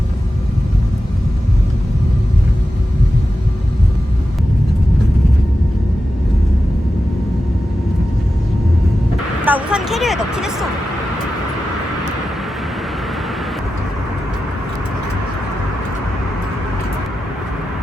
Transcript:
나 우산 캐리어에 넣긴 했어.